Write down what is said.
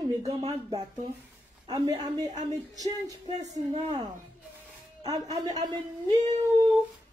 Mi gan máa gbà tán. I'm a changed person now. I'm a new.